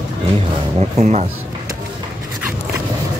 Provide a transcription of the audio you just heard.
Hijo, un más.